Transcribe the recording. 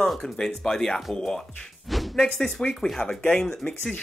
Aren't convinced by the Apple Watch. Next this week we have a game that mixes